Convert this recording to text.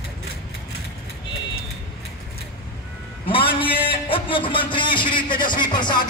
माननीय उप मुख्यमंत्री श्री तेजस्वी प्रसाद।